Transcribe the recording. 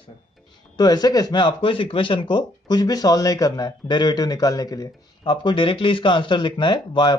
तो ऐसे केस में आपको इस इक्वेशन को कुछ भी सॉल्व नहीं करना है डेरिवेटिव निकालने के लिए, आपको डायरेक्टली इसका आंसर लिखना है y।